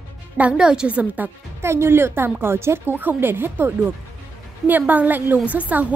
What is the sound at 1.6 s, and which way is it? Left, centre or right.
A woman's voice, right.